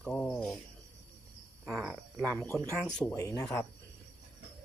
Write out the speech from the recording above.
ก็ ลำค่อนข้างสวยนะครับ